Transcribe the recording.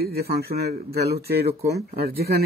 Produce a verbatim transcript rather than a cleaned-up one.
যে ফাংশনের ভ্যালু হচ্ছে এরকম, আর যেখানে।